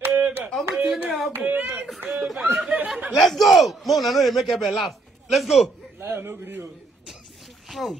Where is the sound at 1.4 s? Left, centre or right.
Right.